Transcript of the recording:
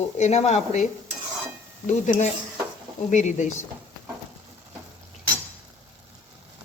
એનામાં આપણે દૂધને ઉમેરી દઈશું.